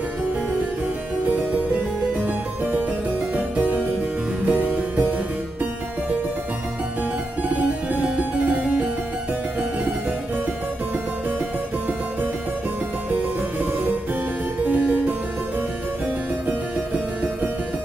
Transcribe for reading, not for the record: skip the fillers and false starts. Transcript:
(no speech)